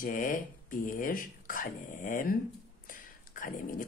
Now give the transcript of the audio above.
Bir kalem. Kalemini.